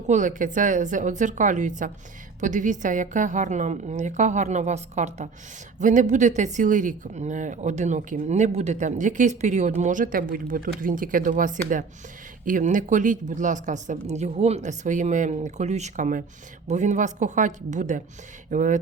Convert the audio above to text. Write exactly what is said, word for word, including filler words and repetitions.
Колики, це з- одзеркалюється. Подивіться, яка гарна, яка гарна у вас карта. Ви не будете цілий рік м, одинокі, не будете. Якийсь період можете бути, бо тут він тільки до вас іде. І не коліть, будь ласка, с- його своїми колючками, бо він вас кохать буде. Е,